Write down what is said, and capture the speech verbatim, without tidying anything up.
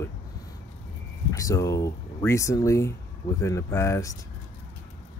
So recently, within the past